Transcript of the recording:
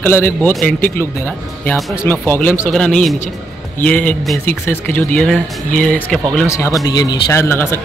Colour एक बहुत antique look दे रहा है यहाँ पर। इसमें फॉग लैंप्स वगैरह नहीं है नीचे, ये एक बेसिक से इसके जो दिए हुए हैं, ये इसके फॉग लैंप्स यहाँ पर दिए नहीं है, शायद लगा सकते।